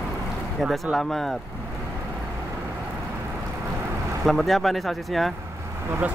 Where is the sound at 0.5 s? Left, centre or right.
Centre.